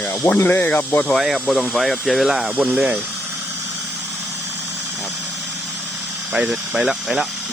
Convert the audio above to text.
วนเลยครับบ่ถอยครับบ่ต้องถอยครับเสียเวลาวนเลย ครับ ไปไปแล้วไปแล้ว